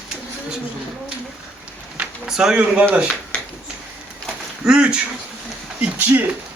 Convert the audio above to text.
Sayıyorum kardeş. 3, 2.